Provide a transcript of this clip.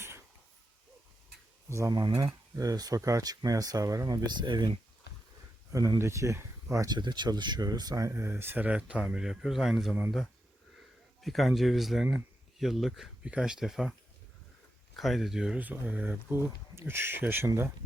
Zamanı sokağa çıkma yasağı var ama biz evin önündeki bahçede çalışıyoruz. Sera tamiri yapıyoruz. Aynı zamanda pikan cevizlerinin yıllık birkaç defa kaydediyoruz. Bu 3 yaşında.